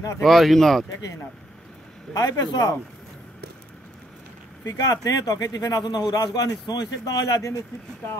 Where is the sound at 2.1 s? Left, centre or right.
Left.